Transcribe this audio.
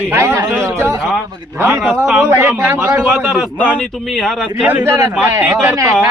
हा रस्ता आमचा महत्वाचा रस्ता आणि तुम्ही ह्या रस्त्याची माती करता.